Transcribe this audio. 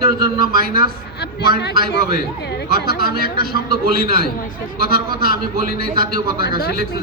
জন্য -0.5 হবে। অর্থাৎ আমি একটা শব্দ বলি নাই, কথার কথা আমি বলি নাই জাতীয় পতাকা, সে লিখছে।